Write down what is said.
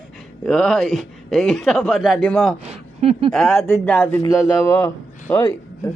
Hoy, nakikita ba daddy mo? Atid natin lola mo. Hoy.